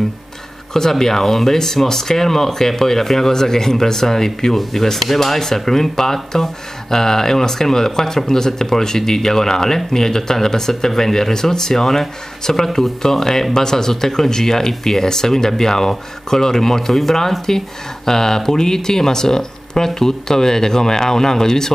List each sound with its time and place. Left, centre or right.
0.7 s speech: centre